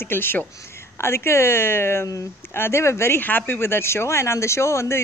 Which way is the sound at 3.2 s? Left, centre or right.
Left.